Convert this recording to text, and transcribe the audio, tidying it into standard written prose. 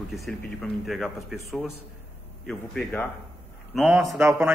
Porque se ele pedir pra me entregar pras pessoas, eu vou pegar. Nossa, dava pra nós.